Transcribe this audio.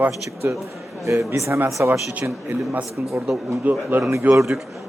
Savaş çıktı. Biz hemen savaş için Elon Musk'ın orada uydularını gördük.